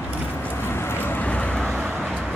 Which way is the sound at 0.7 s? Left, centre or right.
Left.